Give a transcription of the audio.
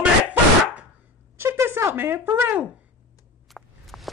Man, fuck! Check this out, man, for real.